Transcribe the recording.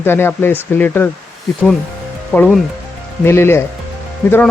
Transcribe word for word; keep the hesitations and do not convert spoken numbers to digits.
त्याने आपले एस्केलेटर तिथून पळवून नेलेले आहे. मित्रांनो.